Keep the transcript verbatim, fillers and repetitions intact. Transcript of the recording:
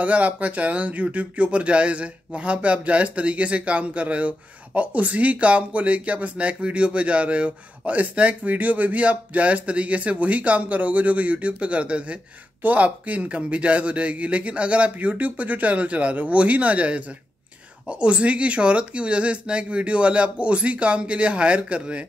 अगर आपका channel YouTube के ऊपर जायज़ है, वहाँ पे आप जायज़ तरीके से काम कर रहे हो और उसी काम को लेके आप स्नैक वीडियो पे जा रहे हो और स्नैक वीडियो पे भी आप जायज़ तरीके से वही काम करोगे जो कि यूट्यूब पे करते थे, तो आपकी इनकम भी जायज़ हो जाएगी। लेकिन अगर आप यूट्यूब पे जो चैनल चला रहे हो वही नाजायज़ है और उसी की शोहरत की वजह से स्नैक वीडियो वाले आपको उसी काम के लिए हायर कर रहे हैं।